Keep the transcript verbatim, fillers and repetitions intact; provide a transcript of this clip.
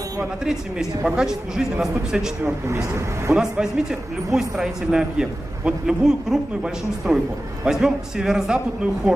Москва на третьем месте, по качеству жизни на сто пятьдесят четвёртом месте. У нас возьмите любой строительный объект, вот любую крупную большую стройку. Возьмем северо-западную хорду.